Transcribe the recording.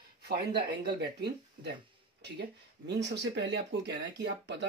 Find the angle between them. ठीक है, mean सबसे पहले आपको कह रहा है कि आप पता